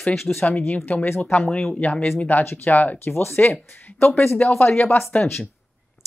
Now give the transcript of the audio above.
Diferente do seu amiguinho que tem o mesmo tamanho e a mesma idade que você. Então o peso ideal varia bastante.